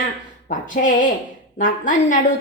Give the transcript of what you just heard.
പക്ഷേ നഗ്നനടു.